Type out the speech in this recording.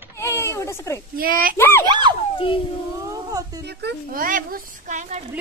ए, उठा सकरे।